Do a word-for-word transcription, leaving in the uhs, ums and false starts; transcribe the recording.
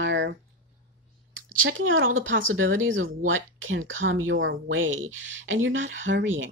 Checking out all the possibilities of what can come your way, and you're not hurrying.